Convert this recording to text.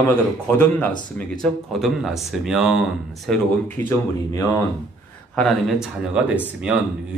말대로 거듭났으면, 그죠? 거듭났으면, 새로운 피조물이면, 하나님의 자녀가 됐으면.